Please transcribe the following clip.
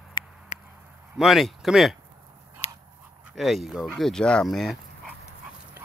Money, come here. There you go. Good job, man.